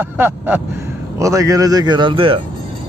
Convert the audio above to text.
O da gelecek herhalde ya.